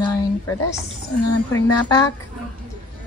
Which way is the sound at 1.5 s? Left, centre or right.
Centre.